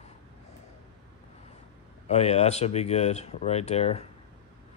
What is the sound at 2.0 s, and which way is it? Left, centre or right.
Speech, centre.